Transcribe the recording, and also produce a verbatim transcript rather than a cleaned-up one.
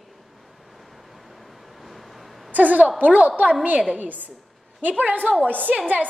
这是说不落断灭的意思。你不能说我现在。